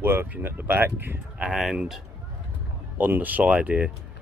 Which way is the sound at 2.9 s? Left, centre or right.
Right.